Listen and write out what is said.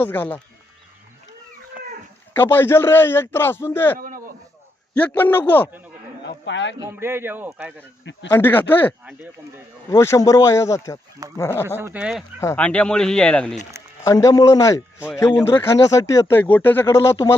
घाला का पाहिजे रे? एक तर असून दे. एक पण नको. पाया कोंबडी आहे हो, काय करायचं? अंडी खातोय? अंडे कोंबडी आहे हो. रोज 100 वाया जात्यात. मग कसं होते, अंड्यामुळे ही यायला लागली. अंड्यामुळं नाही. होय, हे उंदरं खाण्यासाठी येतंय गोट्याच्या कडेला तुम्हाला.